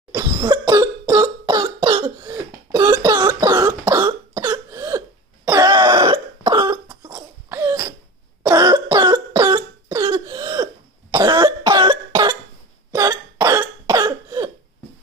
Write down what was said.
(no speech)